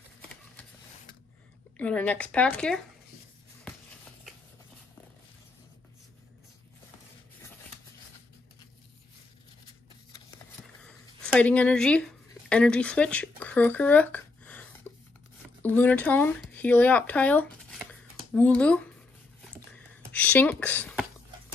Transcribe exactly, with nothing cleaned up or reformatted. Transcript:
Got our next pack here. Fighting Energy, Energy Switch, Krokorok, Lunatone, Helioptile, Wooloo, Shinx,